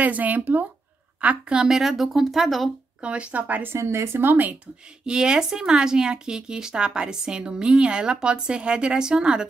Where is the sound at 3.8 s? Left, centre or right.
Right.